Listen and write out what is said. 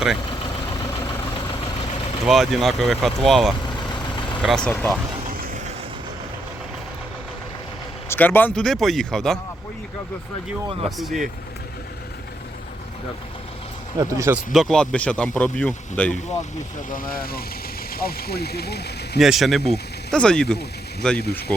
Два одинакових отвала. Красота. Шкарбан туди поїхав, да? А, поїхав до стадіону туди. Я тоді зараз до кладбища там проб'ю. Да До кладбища, да, наверно. А в школі ти був? Ні, ще не був. Та заїду. Заїду в школу.